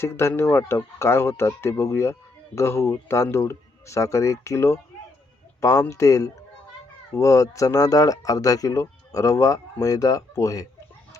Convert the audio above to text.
धान्य वाटप काय होतात ते बघूया. गहू, तांदूळ, साखर 1 किलो, पाम तेल व चणाडाळ अर्धा किलो, रवा, मैदा, पोहे.